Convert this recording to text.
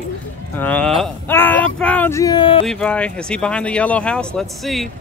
I found you! Levi, is he behind the yellow house? Let's see.